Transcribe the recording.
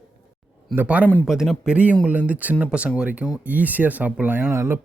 இந்த பாறை மீன் பார்த்தீங்கன்னா பெரியவங்கலேருந்து சின்ன பசங்க வரைக்கும் ஈஸியாக சாப்பிட்லாம். ஏன்னா நல்லா